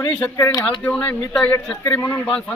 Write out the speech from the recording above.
कोणी शेतकऱ्यांनी हाल देऊ नये. मी तर एक शेतकरी म्हणून.